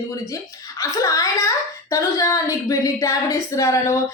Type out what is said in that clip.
గురించి. అసలు ఆయన తనుజ నీకు టాబ్లెట్ ఇస్తున్నారనో,